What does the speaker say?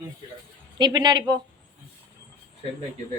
நீ பின்னாடி போ. செல் வைக்கிறது.